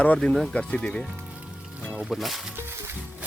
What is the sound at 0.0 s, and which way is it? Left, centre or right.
Speech, centre.